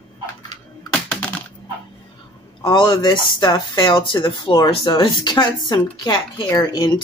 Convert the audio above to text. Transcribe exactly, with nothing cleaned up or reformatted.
All of this stuff fell to the floor, so it's got some cat hair in.